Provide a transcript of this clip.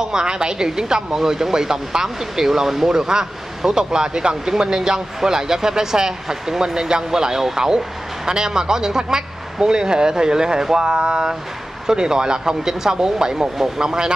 Mà 27 triệu 900 mọi người chuẩn bị tầm 8-9 triệu là mình mua được ha. Thủ tục là chỉ cần chứng minh nhân dân với lại giấy phép lái xe hoặc chứng minh nhân dân với lại hộ khẩu. Anh em mà có những thắc mắc muốn liên hệ thì liên hệ qua số điện thoại là 0964711525.